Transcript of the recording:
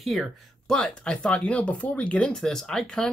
Here. But I thought, you know, before we get into this, I kind